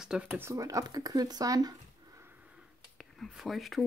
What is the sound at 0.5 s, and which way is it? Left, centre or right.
Speech, right.